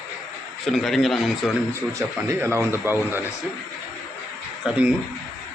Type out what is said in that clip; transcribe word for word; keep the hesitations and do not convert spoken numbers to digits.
చూడండి, కటింగ్ ఎలా ఉంది చూడండి. మీరు చూసి చెప్పండి ఎలా ఉందో, బాగుందో అనేసి కటింగ్.